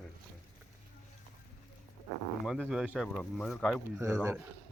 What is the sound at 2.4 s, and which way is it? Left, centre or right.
Speech, centre.